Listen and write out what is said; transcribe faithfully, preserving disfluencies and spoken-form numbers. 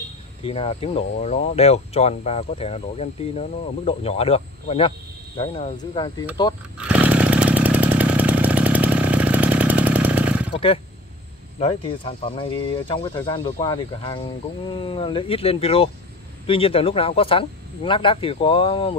Thì là tiếng nổ nó đều tròn và có thể là nổ guarantee nó, nó ở mức độ nhỏ được các bạn nhá. Đấy là giữ guarantee nó tốt. Ok. Đấy thì sản phẩm này thì trong cái thời gian vừa qua thì cửa hàng cũng ít lên video. Tuy nhiên là lúc nào cũng có sẵn, lác đác thì có.